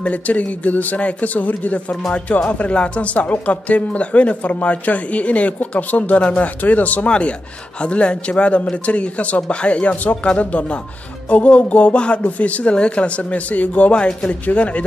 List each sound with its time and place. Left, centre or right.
0.0 s speech: left
7.1 s a man's voice: left